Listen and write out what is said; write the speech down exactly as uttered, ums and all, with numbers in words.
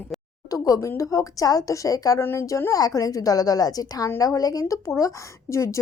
তো গোবিন্দভোগ চাল তো সেই কারণের জন্য এখন একটু দলা দলা আছে, ঠান্ডা হলে কিন্তু পুরো ঝুরঝুরে।